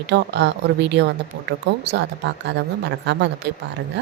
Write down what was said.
ஒரு வீடியோ வந்து போட்டிருக்கோம். ஸோ அதை பார்க்காதவங்க மறக்காமல் அதை போய் பாருங்கள்.